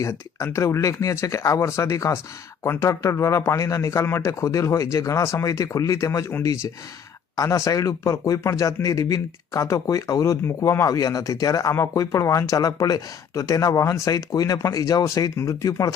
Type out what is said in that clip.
હતી. અંતરે ઉલ્લેખનીય છે કે આ વરસાદી કાંસ કોન્ટ્રાક્ટર દ્વારા પાણીના નિકાલ માટે ખોદેલ હોય, જે ઘણા સમયથી ખુલ્લી તેમજ ઊંડી છે. આના સાઈડ ઉપર કોઈ પણ જાતની રિબિન કાં તો કોઈ અવરોધ મૂકવામાં આવ્યા નથી, ત્યારે આમાં કોઈ પણ વાહન ચાલક પડે તો તેના વાહન સહિત કોઈને પણ ઈજાઓ સહિત મૃત્યુ પણ.